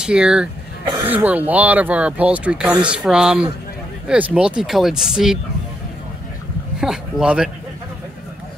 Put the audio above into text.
Here. This is where a lot of our upholstery comes from. This multicolored seat. Love it.